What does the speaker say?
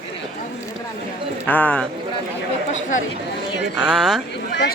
ఆ. ఆ.